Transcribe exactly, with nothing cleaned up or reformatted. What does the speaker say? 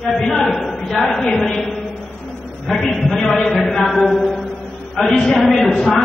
या बिना विचार किए होने घटित होने वाली घटना को और जिससे हमें नुकसान।